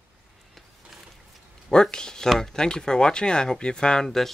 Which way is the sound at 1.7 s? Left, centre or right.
Centre.